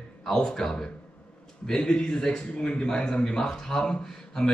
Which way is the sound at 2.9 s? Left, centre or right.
Centre.